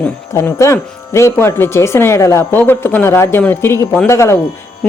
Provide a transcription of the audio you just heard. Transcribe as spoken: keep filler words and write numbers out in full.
కనుక రేపు అట్లు చేసిన ఎడల పోగొట్టుకున్న రాజ్యమును తిరిగి పొందగలవు.